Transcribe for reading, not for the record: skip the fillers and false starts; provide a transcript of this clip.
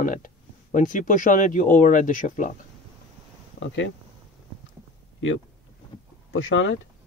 On it. Once you push on it, you override the shift lock. Okay, you push on it.